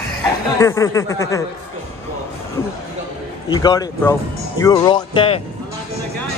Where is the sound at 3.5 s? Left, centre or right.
Centre.